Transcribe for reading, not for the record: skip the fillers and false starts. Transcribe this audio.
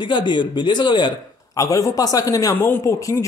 Brigadeiro, beleza, galera? Agora eu vou passar aqui na minha mão um pouquinho de